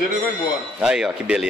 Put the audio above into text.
Ele vai embora. Aí, ó, que beleza.